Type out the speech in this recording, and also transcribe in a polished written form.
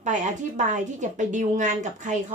ไปอธิบายที่จะไปดีลงานกับใครเขา